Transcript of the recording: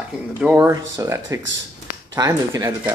Locking the door, so that takes time. We can edit that.